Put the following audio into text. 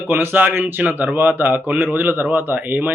కొనసాగించిన తర్వాత కొన్ని రోజుల తర్వాత.